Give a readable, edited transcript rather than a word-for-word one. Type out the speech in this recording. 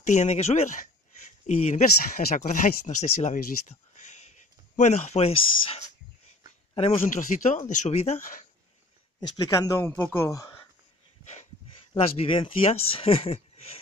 Tiene que subir. Y inversa, ¿os acordáis? No sé si lo habéis visto. Bueno, pues haremos un trocito de subida, explicando un poco las vivencias.